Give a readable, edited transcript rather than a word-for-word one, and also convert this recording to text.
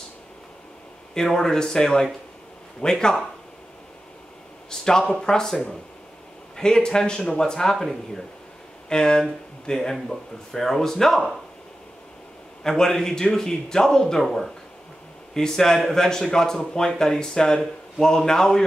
In order to say, like, wake up. Stop oppressing them. Pay attention to what's happening here. And Pharaoh was no. And what did he do? He doubled their work. He said, eventually got to the point that he said, well, now